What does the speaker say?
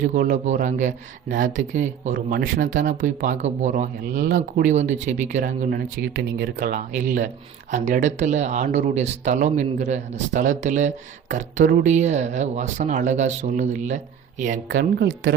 கொள்ள போகிறாங்க, நேரத்துக்கு ஒரு மனுஷனை தானே போய் பார்க்க போகிறோம், எல்லாம் கூடி வந்து செபிக்கிறாங்கன்னு நினச்சிக்கிட்டு நீங்கள் இருக்கலாம். இல்லை, அந்த இடத்துல ஆண்டவருடைய ஸ்தலம் என்கிற அந்த ஸ்தலத்தில் கர்த்தருடைய வசனம் அழகாக சொல்லுது இல்லை, என் கண்கள்.